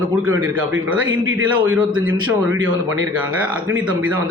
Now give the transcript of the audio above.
கொடுக்க வேண்டியிருக்கு அப்படின்றத இன் டீட்டெயிலாக ஒரு 25 நிமிஷம் ஒரு வீடியோ வந்து பண்ணியிருக்காங்க. அக்னி தம்பி தான் வந்து.